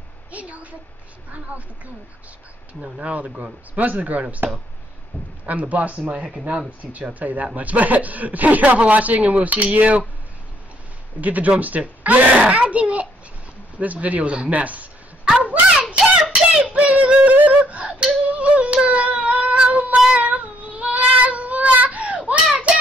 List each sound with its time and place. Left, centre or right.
0.3 s a woman's voice: right
2.8 s speech: centre
3.7 s speech: right
5.1 s a sound: left
5.5 s a child's voice: right
11.1 s a child's voice: right
15.4 s a sound: right
18.9 s cat: right
20.1 s child singing: right